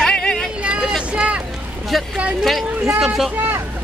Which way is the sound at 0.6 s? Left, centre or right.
Centre.